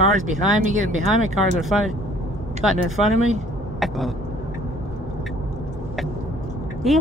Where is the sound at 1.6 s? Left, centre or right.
Centre.